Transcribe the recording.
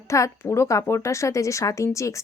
অর্থাৎ পুরো কাপড়টার সাথে যে 7 ইঞ্চি।